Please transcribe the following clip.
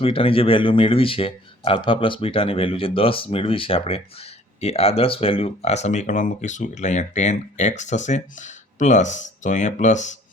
બીટાની જે વેલ્યુ મેળવી છે, આલ્ફા પ્લસ બીટાની વેલ્યુ જે 10 મેળવી છે આપણે, એ આ 10 વેલ્યુ આ સમીકરણમાં મૂકીશું, એટલે અહીંયા 10 એક્સ થશે, પ્લસ, તો અહીંયા પ્લસ.